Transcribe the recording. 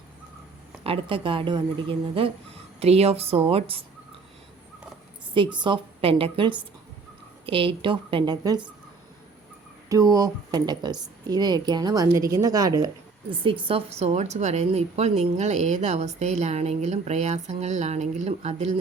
അടുത്ത കാർഡ് വന്നിരിക്കുന്നത് Three of Swords, Six of Pentacles, Eight of Pentacles, Two of Pentacles. ഇവയൊക്കെയാണ് വന്നിരിക്കുന്ന കാർഡുകൾ. Six of swords പറയുന്നു, ഇപ്പോൾ നിങ്ങൾ ഏത് അവസ്ഥയിലാണെങ്കിലും പ്രയാസങ്ങളിലാണെങ്കിലും അതിൽ